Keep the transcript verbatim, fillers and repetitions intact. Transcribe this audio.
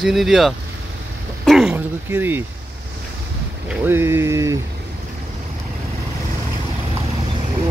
Sini dia. Masuk ke kiri. Wih.